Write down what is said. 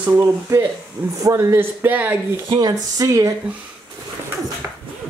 A little bit in front of this bag, you can't see it.